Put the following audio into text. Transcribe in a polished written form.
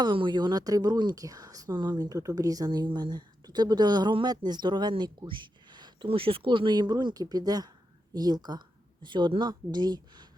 Ставимо його на три бруньки, в основному він тут обрізаний у мене. То це буде грометний, здоровенний кущ, тому що з кожної бруньки піде гілка. Ось одна, дві.